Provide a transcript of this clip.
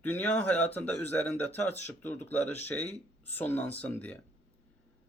Dünya hayatında üzerinde tartışıp durdukları şey sonlansın diye.